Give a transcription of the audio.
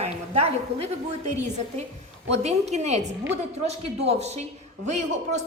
Далі, коли ви будете різати, один кінець буде трошки довший, ви його просто